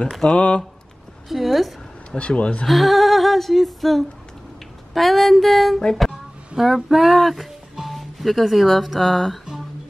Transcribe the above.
Oh. She is? Oh, she was. She's so. Bye, Landon. Bye. They're back. Because they left.